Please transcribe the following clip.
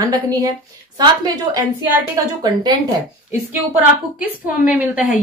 रखनी है। साथ में जो एनसीईआरटी का जो कंटेंट है इसके ऊपर आपको किस फॉर्म में मिलता है।